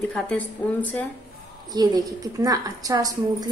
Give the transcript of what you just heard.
दिखाते हैं स्पून से। ये देखिए कितना अच्छा स्मूथली।